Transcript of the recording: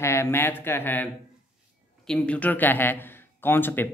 है, मैथ का है, कंप्यूटर का है, कौन सा पेपर।